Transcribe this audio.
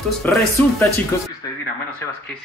Resulta, chicos, que ustedes dirán, bueno, Sebas, ¿qué es